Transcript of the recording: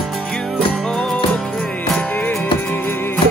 You okay?